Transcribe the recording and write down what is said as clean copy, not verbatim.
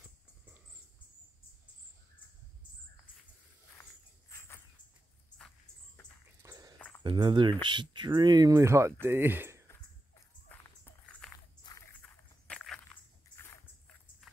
Another extremely hot day.